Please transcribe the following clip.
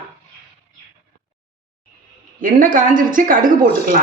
எண்ணெய் காஞ்சிருச்சு, கடுகு போட்டுக்கலாம்.